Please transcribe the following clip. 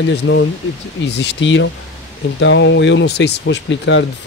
Não existiram, então eu não sei se vou explicar de